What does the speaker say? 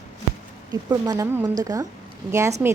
ఇప్పుడు మనం ముందుగా గ్యాస్ మీద.